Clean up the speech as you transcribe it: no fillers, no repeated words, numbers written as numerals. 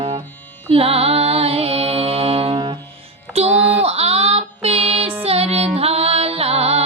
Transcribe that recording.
लाए। तू आपे सरधा।